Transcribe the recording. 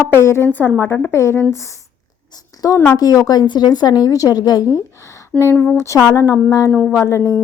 Parents అనమాట. అంటే పేరెంట్స్తో నాకు ఈ యొక్క ఇన్సిడెంట్స్ అనేవి జరిగాయి. నేను చాలా నమ్మాను వాళ్ళని.